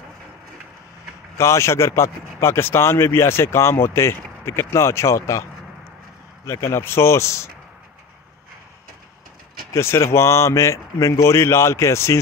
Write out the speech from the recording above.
काश अगर पाकिस्तान में भी ऐसे काम होते तो कितना अच्छा होता, लेकिन अफसोस कि सिर्फ वहाँ हमें मिंगोरी लाल के हसीन।